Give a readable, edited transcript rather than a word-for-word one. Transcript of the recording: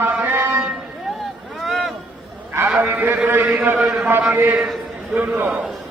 আছেন আগামী ফেব্রুয়ারি নির্বাচন বাতিলের জন্য।